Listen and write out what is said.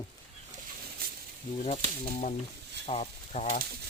ดูนะครับน้ำมันอาบขา